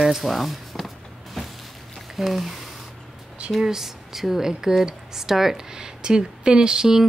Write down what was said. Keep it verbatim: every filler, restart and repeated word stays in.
As well. Okay, cheers to a good start to finishing.